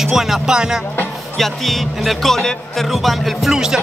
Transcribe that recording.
Buena pana. Y a ti en el cole te roban el flush del.